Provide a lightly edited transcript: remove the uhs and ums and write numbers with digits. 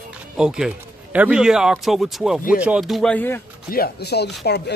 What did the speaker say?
Okay. Every year, October 12th, what y'all do right here? Yeah, this all just part of.